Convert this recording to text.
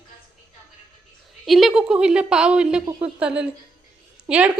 ಇಲ್ಲೇ ಕುಕ್ಕು, ಇಲ್ಲೇ ಪಾವು, ಇಲ್ಲೇ ಕುಕ್ಕು ತಲೆಯಲ್ಲಿ. ಎರಡು.